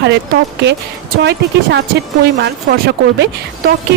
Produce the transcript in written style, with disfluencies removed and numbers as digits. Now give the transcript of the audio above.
হারে ত্বককে 6 থেকে 7 শেড পরিমাণ ফর্সা করবে, ত্বককে।